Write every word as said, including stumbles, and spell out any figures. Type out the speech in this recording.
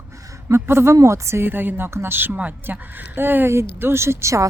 Ми порвемо цей ринок на шмаття. Це дуже часто.